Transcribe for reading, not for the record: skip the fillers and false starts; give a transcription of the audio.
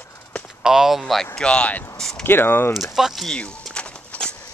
Oh my god. Get owned. Fuck you.